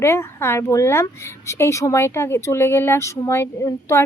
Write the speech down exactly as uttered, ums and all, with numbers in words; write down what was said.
আর বললাম এই সময়টা চলে গেলে আর সময় তো আর।